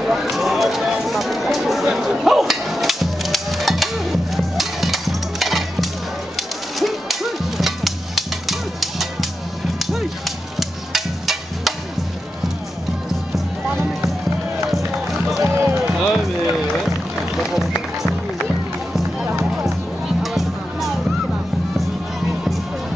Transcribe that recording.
Ouais, mais ouais.